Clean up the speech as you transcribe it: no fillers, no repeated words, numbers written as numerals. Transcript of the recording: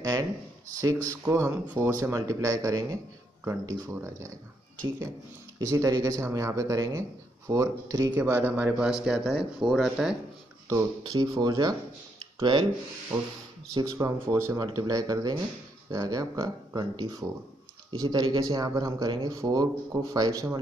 And 6 को हम 4 से मल्टीप्लाई करेंगे 24 आ जाएगा। ठीक है, इसी तरीके से हम यहाँ पे करेंगे 4 3 के बाद हमारे पास क्या आता है, 4 आता है, तो 3 4 जा 12 और 6 को हम 4 से मल्टीप्लाई कर देंगे तो आ गया आपका 24। इसी तरीके से यहाँ पर हम करेंगे 4 को 5 से।